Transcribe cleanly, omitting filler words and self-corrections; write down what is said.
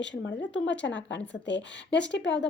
ಮಾಡಿದ್ರೆ ತುಂಬ ಚೆನ್ನಾಗಿ ಕಾಣಿಸುತ್ತೆ. ನೆಕ್ಸ್ಟ್ ಟಿಪ್ ಯಾವುದು?